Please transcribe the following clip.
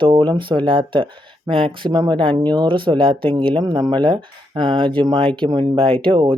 സ്വലാത്ത്, മാക്സിമം ഒരു 500 സ്വലാത്തെങ്കിലും നമ്മൾ ജുമായ്ക്ക് മുൻപായിട്ട് ഓതി.